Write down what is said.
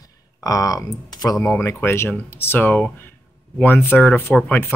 for the moment equation. So 1/3 of 4.5